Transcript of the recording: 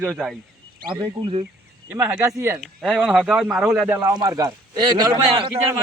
જો જાય. આ ભાઈ કોણ છે? એમાં હગાસી યાર. એ ઓન હગાવત મારો લે દે, લાવો માર ઘર. એ કાળુભાઈ, આખી જરા.